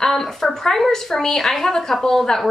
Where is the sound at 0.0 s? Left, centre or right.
Centre.